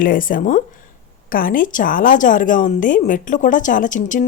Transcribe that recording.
వేసాము. కానీ చాలా జారుగా ఉంది. మెట్లు కూడా చాలా చిన్న చిన్న.